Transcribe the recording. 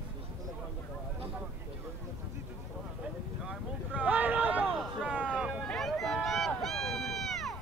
Dai, Roma!